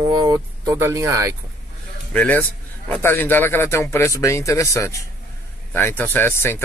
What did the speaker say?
Ou toda a linha Icon. Beleza? A vantagem dela é que ela tem um preço bem interessante, tá? Então se a S100